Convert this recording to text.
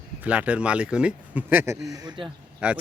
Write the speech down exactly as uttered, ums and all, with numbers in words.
ফ্ল্যাটের মালিক উনি। ওইটা। আচ্ছা।